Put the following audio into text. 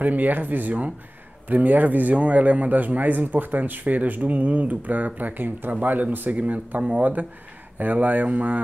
Première Vision. Première Vision, ela é uma das mais importantes feiras do mundo para quem trabalha no segmento da moda. Ela é uma